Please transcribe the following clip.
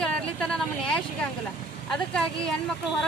ಇರ್ಲಿತನ ನಮ್ಮ ನ್ಯಾಯ ಸಿಗಂಗಿಲ್ಲ. ಅದಕ್ಕಾಗಿ ಹೆಣ್ಮಕ್ಳು ಹೊರ.